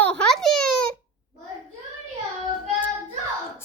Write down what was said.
Hadi.